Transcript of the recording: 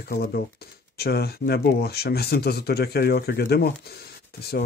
Labiau. Čia nebuvo šiame sintezatoriuke jokio gedimo. Tiesiog.